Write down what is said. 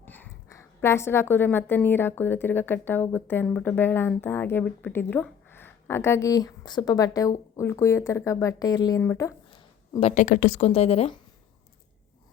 Plaster ಹಾಕಿದ್ರೆ ಮತ್ತೆ ನೀರು ಹಾಕಿದ್ರೆ ತಿರ್ಗಾ ಕಟ್ಟಾಗೋಗುತ್ತೆ ಅಂದ್ಬಿಟ್ಟು ಬೇಡ ಅಂತ ಹಾಗೆ ಬಿಟ್ಬಿಟ್ಟಿದ್ರು. ಹಾಗಾಗಿ ಸ್ವಲ್ಪ ಬಟ್ಟೆ ಹುಲ್ ಕುಯ್ಯೋ ತನಕ ಬಟ್ಟೆ ಇರಲಿ ಅಂದ್ಬಿಟ್ಟು ಬಟ್ಟೆ ಕಟ್ಟಿಸ್ಕೊತಾ ಇದ್ದಾರೆ.